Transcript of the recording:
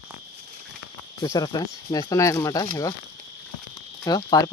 చూసారా ఫ్రెండ్స్, మేస్తున్నాయి అనమాట. ఇగో ఇగో పారి.